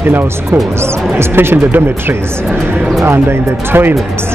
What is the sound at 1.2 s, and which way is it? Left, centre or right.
Speech, right.